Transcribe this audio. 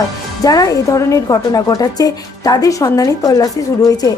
যারা এ ধরনের ঘটনা ঘটাচ্ছে তাদের সন্ধানে তল্লাশি শুরু হয়েছে।